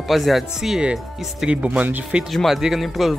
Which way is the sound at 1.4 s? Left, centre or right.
Right.